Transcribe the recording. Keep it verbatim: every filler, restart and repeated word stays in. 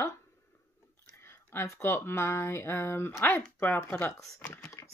I've got my um, eyebrow products.